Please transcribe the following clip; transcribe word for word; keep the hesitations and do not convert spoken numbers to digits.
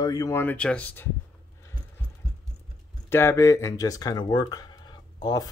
So you wanna just dab it and just kinda work off.